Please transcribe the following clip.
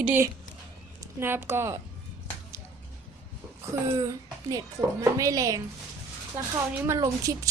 ดี นะครับก็ คือเน็ตผมมันไม่แรง แล้วคราวนี้มันลงคลิป